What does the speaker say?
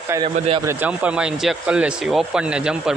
બધે આપણે જમ્પર મારીને ચેક કરી લેશી, ઓપન ને જમ્પર.